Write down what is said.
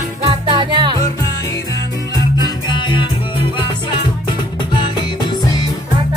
Katanya. Permainan ular tangga yang berkuasa. Lagi musim.